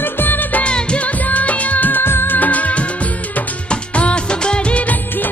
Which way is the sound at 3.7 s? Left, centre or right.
Left.